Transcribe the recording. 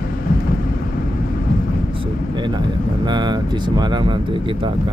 Enak ya, karena di Semarang nanti kita akan